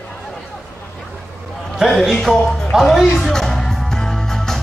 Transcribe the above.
Federico Aloisio.